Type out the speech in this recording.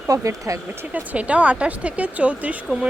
Pocket থাকবে, ঠিক আছে? এটাও 28 থেকে 34 কোমর।